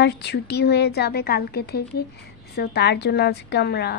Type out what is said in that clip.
ছুটি হয়ে যাবে কালকে থেকে, সো তার জন্য আজকে আমরা।